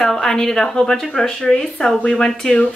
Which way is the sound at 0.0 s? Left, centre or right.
Centre.